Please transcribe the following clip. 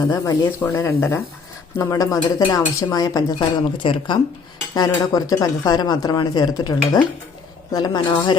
വലിയ സ്പൂണ് 2.5. നമ്മുടെ മധുരത്തിന് ആവശ്യമായ പഞ്ചസാര നമുക്ക് ചേർക്കാം. ഞാനിവിടെ കുറച്ച് പഞ്ചസാര മാത്രമാണ് ചേർത്തിട്ടുള്ളത്. നല്ല മനോഹര.